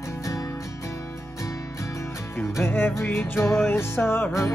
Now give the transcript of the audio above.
Through every joy and sorrow.